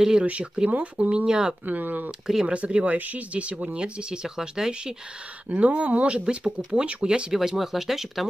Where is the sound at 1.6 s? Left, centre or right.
Right.